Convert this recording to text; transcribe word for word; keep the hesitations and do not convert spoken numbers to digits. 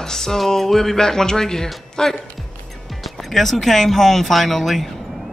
So we'll be back when Dre get here. All right. Guess who came home finally?